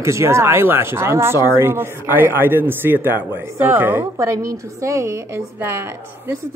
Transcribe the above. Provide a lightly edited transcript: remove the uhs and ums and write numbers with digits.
Because she has eyelashes. I'm sorry. I didn't see it that way. So what I mean to say is that this is